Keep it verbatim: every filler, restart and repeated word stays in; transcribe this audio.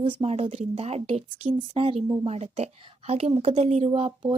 Use ಮಾಡೋದ್ರಿಂದ dead ಸ್ಕಿನ್ಸ್ನ remove ಮಾಡುತ್ತೆ. ಹಾಗೆ ಮುಖದಲ್ಲಿರುವ ಪೋರ್.